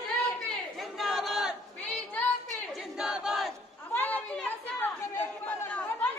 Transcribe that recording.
జిందాబాద్, BJP జిందాబాద్.